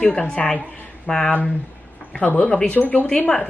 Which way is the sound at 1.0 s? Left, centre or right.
Centre.